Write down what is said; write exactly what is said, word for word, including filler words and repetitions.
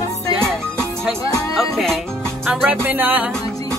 Yes. Hey, okay. I'm repping uh.